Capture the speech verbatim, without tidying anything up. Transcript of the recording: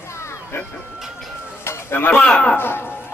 તમારા.